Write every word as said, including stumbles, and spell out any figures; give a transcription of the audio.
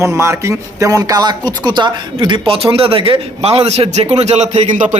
Marking তেমন কালা কুচকুচা যদি পছন্দ থাকে, বাংলাদেশের যে কোনো জেলা থেকে কিন্তু আপনার।